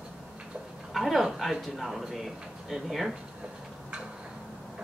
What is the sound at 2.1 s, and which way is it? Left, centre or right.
Speech, centre.